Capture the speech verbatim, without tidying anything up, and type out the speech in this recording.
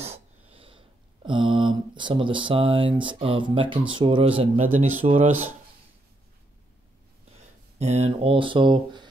Um, some of the signs of Meccan surahs and Medini surahs, and also.